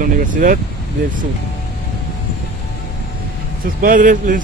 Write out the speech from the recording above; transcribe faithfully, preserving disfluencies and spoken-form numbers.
Universidad del Sur. Sus padres le